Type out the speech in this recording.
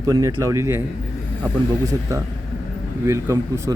पण नेट लावलेली आहे, आपण बघू शकता. Welcome to.